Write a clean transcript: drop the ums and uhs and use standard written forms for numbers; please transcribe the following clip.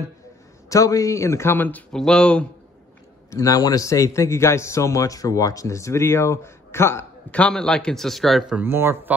Tell me in the comments below. And I want to say thank you guys so much for watching this video. Comment, like, and subscribe for more.